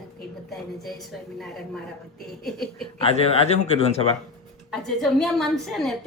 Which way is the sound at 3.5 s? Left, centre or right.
Centre.